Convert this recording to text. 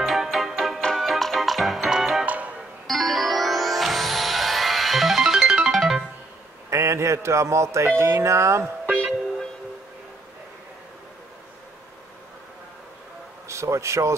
And hit multi-denom. So it shows